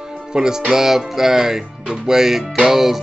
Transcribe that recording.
For this love thing, the way it goes.